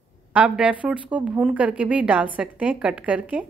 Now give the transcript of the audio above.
आप dry fruits को भून करके भी डाल सकते हैं, कट करके।